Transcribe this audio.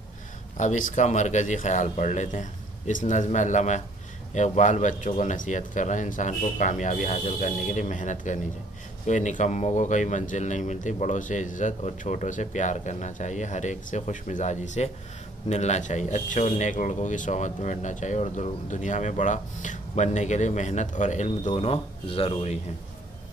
अब इसका मरकज़ी ख़याल पढ़ लेते हैं। इस नज़्म में अल्लामा इकबाल बच्चों को नसीहत कर रहे हैं, इंसान को कामयाबी हासिल करने के लिए मेहनत करनी चाहिए, क्योंकि निकम्मों को कहीं मंजिल नहीं मिलती। बड़ों से इज़्ज़त और छोटों से प्यार करना चाहिए, हर एक से खुश मिजाजी से मिलना चाहिए, अच्छे और नेक लड़कों की सोहबत में बैठना चाहिए और दुनिया में बड़ा बनने के लिए मेहनत और इल्म दोनों ज़रूरी हैं।